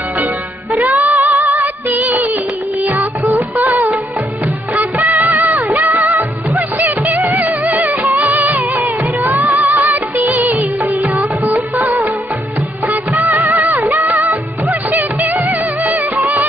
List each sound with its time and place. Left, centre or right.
0.8 s music: right
1.9 s music of bollywood: right
3.3 s music: right
3.6 s music: right
4.7 s music of bollywood: right
6.8 s music: right
9.8 s music of bollywood: right
11.4 s music of bollywood: right
11.8 s music of bollywood: right
14.9 s music: right